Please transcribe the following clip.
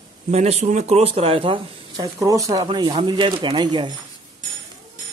मैंने शुरू में क्रॉस कराया था, शायद क्रॉस अपने यहाँ मिल जाए तो कहना ही क्या है।